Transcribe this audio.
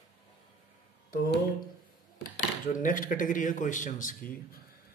तो जो next category है क्वेश्चंस की,